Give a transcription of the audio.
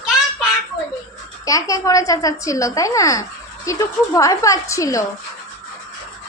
ক্যা ক্যা করে চেঁচাচ্ছিল, তাই না? টিটু খুব ভয় পাচ্ছিল।